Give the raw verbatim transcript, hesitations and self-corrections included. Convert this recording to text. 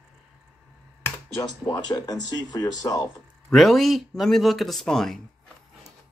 Just watch it and see for yourself. Really? Let me look at the spine.